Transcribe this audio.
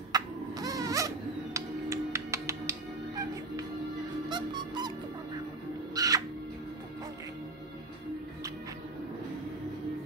(no speech)